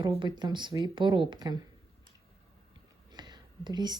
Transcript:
Робить там свої поробки.